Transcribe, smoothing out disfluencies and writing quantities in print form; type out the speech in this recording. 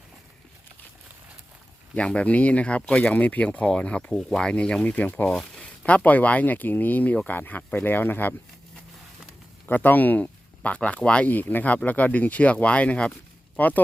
อย่างแบบนี้นะครับก็ยังไม่เพียงพอนะครับ ผูกไว้เนี่ยยังไม่เพียงพอ ถ้าปล่อยไว้เนี่ยกิ่งนี้มีโอกาสหักไปแล้วนะครับ ก็ต้องปักหลักไว้อีกนะครับ แล้วก็ดึงเชือกไว้นะครับ เพราะต้น